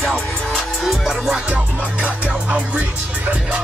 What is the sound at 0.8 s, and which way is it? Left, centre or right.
Music, centre.